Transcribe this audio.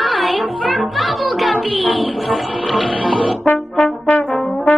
Time for Bubble Guppies!